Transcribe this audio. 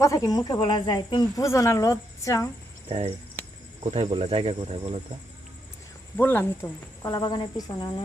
কথা কি মুখে বলা যায়? তুমি বুঝো না, লজ্জা। তাই কোথায় বললা, জায়গা কোথায় বলো তো? বললামই তো, কলা বাগানের পিছনে।